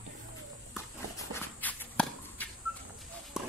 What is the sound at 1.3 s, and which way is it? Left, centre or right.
Walk, centre.